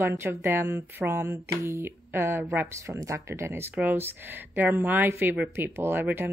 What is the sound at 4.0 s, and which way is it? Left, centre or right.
Speech, right.